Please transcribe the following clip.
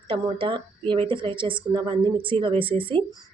Tomato ఏవైతే fry చేసుకున్నావో అన్నీ మిక్సీలో వేసేసి.